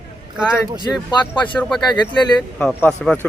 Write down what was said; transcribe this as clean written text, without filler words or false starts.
काय जे 500-500 रुपये काय घेतलेले. हा, 500 500.